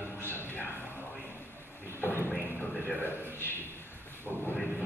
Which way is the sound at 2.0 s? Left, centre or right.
Left.